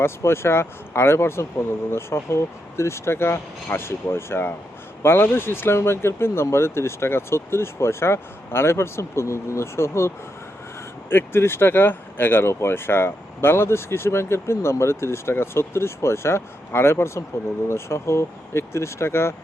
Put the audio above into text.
5 পয়সা, 2.5% প্রণোদনা সহ 30 টাকা 80 পয়সা। বাংলাদেশ ইসলামী ব্যাংকের পিন নম্বরে 30 টাকা 36 পয়সা, 2.5% প্রণোদনা সহ 31 টাকা 11 পয়সা। বাংলাদেশ কৃষি ব্যাংকের পিন নম্বরে 30 টাকা 36 পয়সা, 2.5% প্রণোদনা সহ 31 টাকা।